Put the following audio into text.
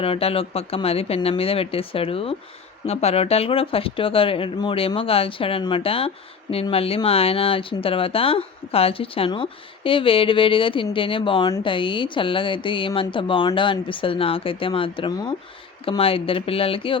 పరోటాలు ఒక పక్క మరీ పెన్నం మీద పెట్టేస్తాడు. ఇంకా పరోటాలు కూడా ఫస్ట్ ఒక మూడేమో కాల్చాడనమాట. నేను మళ్ళీ మా ఆయన వచ్చిన తర్వాత కాల్చిచ్చాను. ఇవి వేడి వేడిగా తింటేనే బాగుంటాయి, చల్లగా అయితే ఏమంత బాగుండవు అనిపిస్తుంది నాకైతే మాత్రము. ఇంకా మా ఇద్దరు పిల్లలకి.